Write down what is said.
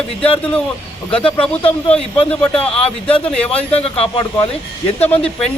విద్యార్థులు గత ప్రభుత్వంతో ఇబ్బంది పడ్డ ఆ విద్యార్థులను ఏ విధంగా కాపాడుకోవాలి, ఎంతమంది పెండింగ్.